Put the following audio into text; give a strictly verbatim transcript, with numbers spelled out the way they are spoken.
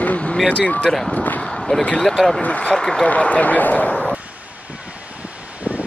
مئتين درهم، ولكن اللي قراب من البحر كيبداو ب أربعمية درهم.